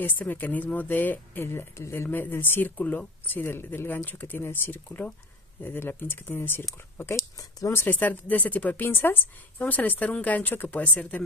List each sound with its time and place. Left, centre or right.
0.0 s speech: left
7.7 s speech: left